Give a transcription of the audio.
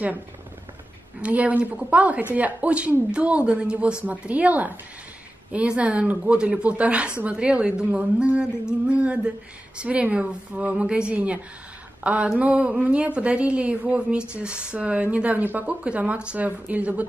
Я его не покупала, хотя я очень долго на него смотрела. Я не знаю, наверное, год или полтора смотрела и думала, надо, не надо. Все время в магазине. Но мне подарили его вместе с недавней покупкой, там акция в Иль.